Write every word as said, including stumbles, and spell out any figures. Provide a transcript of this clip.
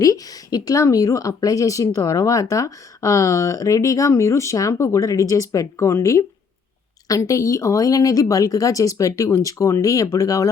ఇట్లా మీరు అప్లై చేసిన తర్వాత రెడీగా మీరు షాంపూ కూడా రెడీ చేసి పెట్టుకోండి. అంటే ఈ ఆయిల్ అనేది బల్క్గా చేసి పెట్టి ఉంచుకోండి, ఎప్పుడు కావాలో.